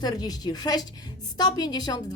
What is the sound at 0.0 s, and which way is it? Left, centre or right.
A woman's voice, centre.